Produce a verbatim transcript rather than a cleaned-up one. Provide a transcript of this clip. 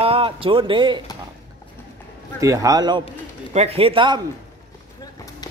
Jundi dihalau bek hitam.